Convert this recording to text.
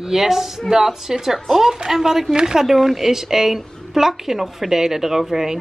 Yes, dat zit erop. En wat ik nu ga doen is een plakje nog verdelen eroverheen.